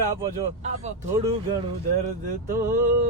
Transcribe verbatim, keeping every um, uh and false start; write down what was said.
આપો છો. આપો. થોડું ઘણું દર્દ તો.